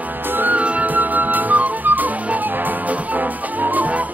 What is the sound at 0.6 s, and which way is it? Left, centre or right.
Music, right.